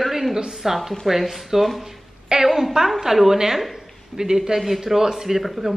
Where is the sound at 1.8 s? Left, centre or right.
Centre.